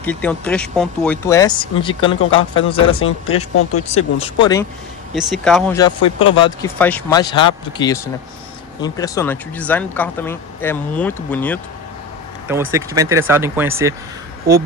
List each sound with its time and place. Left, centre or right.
0.0 s speech: centre
3.0 s speech: left
3.9 s speech: centre
5.1 s speech: centre
12.7 s speech: centre